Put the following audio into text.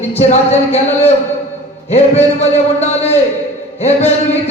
నిత్య రాజ్యానికి వెళ్ళలేవు. హేబేలు వలె ఉండాలి. హేబేలు.